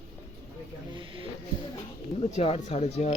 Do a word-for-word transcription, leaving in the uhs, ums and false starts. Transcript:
এগুলো চার সাড়ে চার।